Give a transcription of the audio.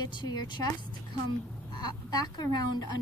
To your chest, come back around.